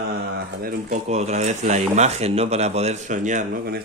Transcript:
A ver un poco otra vez la imagen, ¿no? Para poder soñar, ¿no? Con